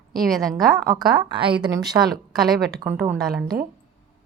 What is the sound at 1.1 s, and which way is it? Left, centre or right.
Speech, right.